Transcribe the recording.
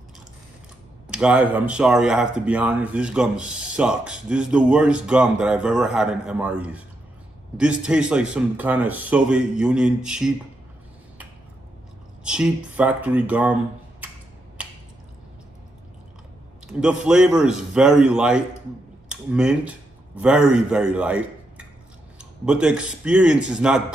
Guys, I'm sorry, I have to be honest. This gum sucks. This is the worst gum that I've ever had in MREs. This tastes like some kind of Soviet Union cheap factory gum. The flavor is very light, mint, very, very light. But the experience is not